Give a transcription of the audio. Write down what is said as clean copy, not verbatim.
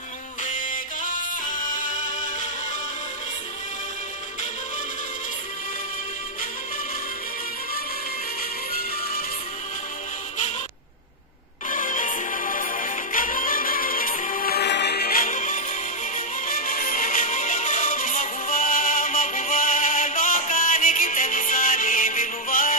మగువా మగువా లోకానికి తెలుసా నీ విలువ.